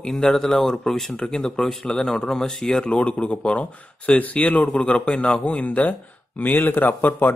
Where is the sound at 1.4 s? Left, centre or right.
Centre.